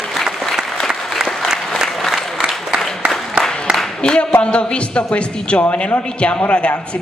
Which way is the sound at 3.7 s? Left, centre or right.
Right.